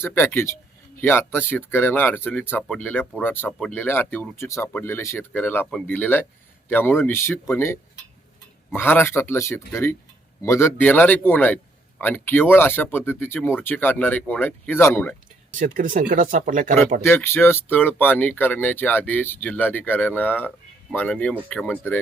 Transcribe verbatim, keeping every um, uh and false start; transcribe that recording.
Package हे आता शेतकऱ्यांना अडचणीत सापडलेल्या, पुरात सापडलेल्या, अतिवृष्टीत सापडलेल्या शेतकऱ्याला आपण दिलेलं आहे. त्यामुळे निश्चितपणे महाराष्ट्रातला शेतकरी मदत देणारे कोण आहेत आणि केवळ अशा पद्धतीचे मोर्चे काढणारे कोण आहेत हे जाणून आहे. शेतकरी संकटात सापडलाय कराड. प्रत्यक्ष स्थळ पाहणी करण्याचे आदेश जिल्हाधिकाऱ्यांना माननीय मुख्यमंत्र्यांनी.